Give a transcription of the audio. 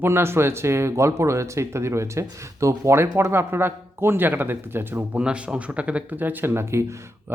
উপন্যাস রয়েছে, গল্প রয়েছে, ইত্যাদি রয়েছে। তো পরের পর্বে আপনারা কোন জায়গাটা দেখতে চাইছেন? উপন্যাস অংশটাকে দেখতে চাইছেন নাকি